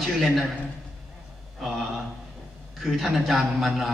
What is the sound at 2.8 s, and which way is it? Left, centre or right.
A man's voice, centre.